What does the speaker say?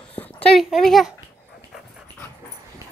Toby, over here.